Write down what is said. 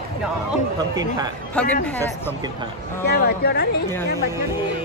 No. Pumpkin patch. Pumpkin patch. That's pumpkin patch. Cha bà cho đó đi, cha bà cho đi.